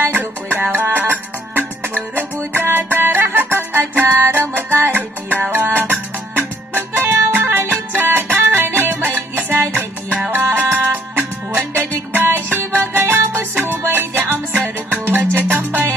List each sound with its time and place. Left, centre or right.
0.0 s music: right